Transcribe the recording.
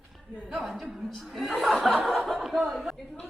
나 완전 뭉친데. 이거.